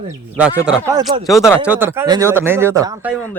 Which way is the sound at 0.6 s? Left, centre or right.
Centre.